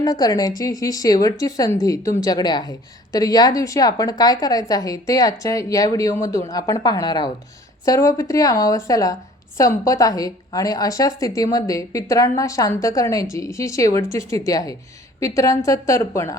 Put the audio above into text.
करण्याची ही शेवटची संधी तुमच्याकडे आहे. तर या दिवशी आपण काय करायचं आहे ते आजच्या या व्हिडिओमधून आपण पाहणार आहोत. सर्वपित्री अमावस्याला संपत आहे आणि अशा स्थितीमध्ये पितरांना शांत करण्याची ही शेवटची स्थिती आहे. पितरांचं तर्पण.